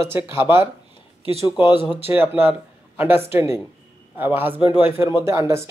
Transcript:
হচ্ছে খাবার, কিছু কজ হচ্ছে আপনার আন্ডারস্ট্যান্ডিং, হাজব্যান্ড ওয়াইফের মধ্যে।